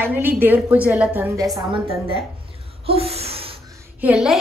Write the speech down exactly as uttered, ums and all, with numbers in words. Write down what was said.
Finally ದೇವ್ರ ಪೂಜೆ ಎಲ್ಲ ತಂದೆ, ಸಾಮಾನು ತಂದೆ. ಉಫ್, ಎಲ್ಲ.